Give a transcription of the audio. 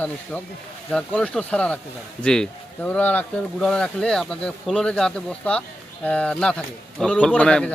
Stock যারা কোলেস্টোর ছাড়া রাখতে চান, তো ওরা রাখতে হবে গুডাউনে রাখলে আপনাদের ফ্লোরে যাতে বস্তা না থাকে, ফ্লোরের উপরে মানে থাকে।